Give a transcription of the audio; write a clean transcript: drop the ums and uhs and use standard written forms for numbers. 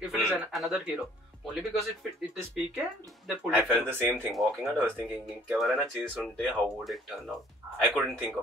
If it is another hero. Only because it is PK, they pulled it through. I felt The same thing walking out. I was thinking, ఇంకెవరైనా చేసుంటే how would it turn out? I couldn't think of.